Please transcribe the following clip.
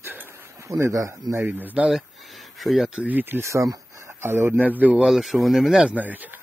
Вони навіть не знали, що я тут вітіль сам, але одне здивувало, що вони мене знають.